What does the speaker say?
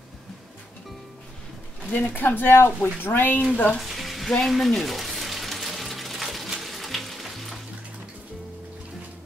Then it comes out, we drain the noodles.